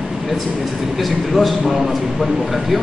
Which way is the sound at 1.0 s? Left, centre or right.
Centre.